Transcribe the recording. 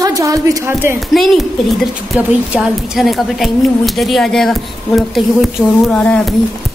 जाल बिछाते हैं। नहीं नहीं, पहले इधर छुप जा भाई, जाल बिछाने का भी टाइम नहीं, वो इधर ही आ जाएगा। वो लगता है कि कोई चोर वोर आ रहा है भाई।